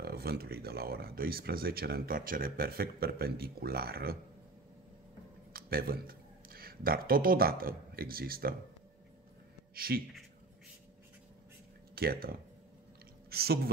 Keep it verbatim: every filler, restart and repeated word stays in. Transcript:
Vântului de la ora douăsprezece, reîntoarcere perfect perpendiculară pe vânt. Dar totodată există și chetă sub vânt.